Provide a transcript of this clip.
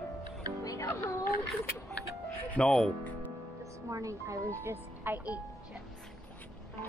We go home. No. This morning I ate chips.